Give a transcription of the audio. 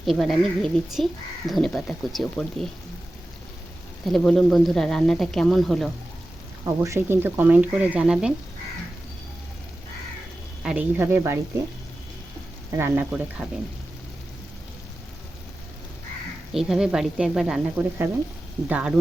এবার আমি দিয়ে দিচ্ছি ধনেপাতা কুচি ওপর দিয়ে। তাহলে বলুন বন্ধুরা, রান্নাটা কেমন হলো? অবশ্যই কিন্তু কমেন্ট করে জানাবেন। আর এইভাবে বাড়িতে রান্না করে খাবেন, এইভাবে বাড়িতে একবার রান্না করে খাবেন, দারুণ।